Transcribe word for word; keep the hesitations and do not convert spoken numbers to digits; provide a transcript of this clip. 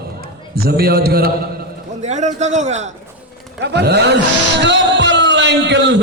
ಜಬಿ ಆಟಗಾರ. ಒಂದ್ ಎರಡೆರಡು ತಗೋಗ. Double ankle.